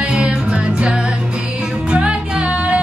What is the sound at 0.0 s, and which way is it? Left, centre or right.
Music, right.